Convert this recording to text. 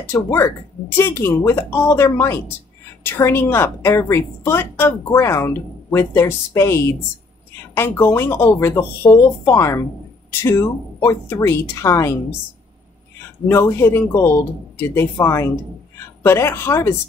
To work digging with all their might, turning up every foot of ground with their spades, and going over the whole farm 2 or 3 times. No hidden gold did they find, but at harvest.